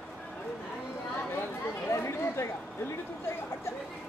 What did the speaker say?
LED टूट जाएगा, LED टूट जाएगा, हट जा।